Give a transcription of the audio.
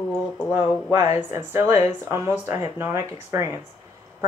Pool below was, and still is, almost a hypnotic experience.